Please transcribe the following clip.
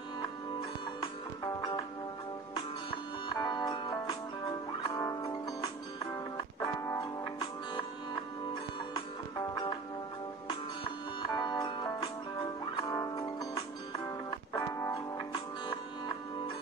(no speech)